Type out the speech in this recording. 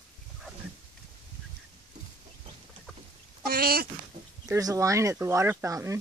There's a line at the water fountain.